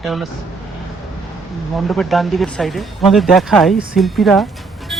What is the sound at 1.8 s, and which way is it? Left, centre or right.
Speech, centre.